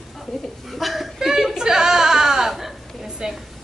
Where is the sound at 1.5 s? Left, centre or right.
Right.